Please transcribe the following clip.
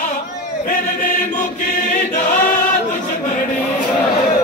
फिर भी मुकी ना दुश्मनी।